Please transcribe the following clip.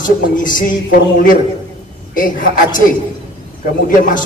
Mengisi formulir EHAC, kemudian masuk.